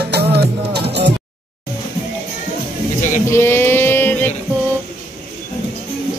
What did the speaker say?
ये देखो।